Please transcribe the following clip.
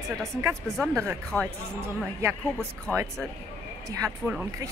Das sind ganz besondere Kreuze, das sind so eine Jakobuskreuze. Die hat wohl und kriegt.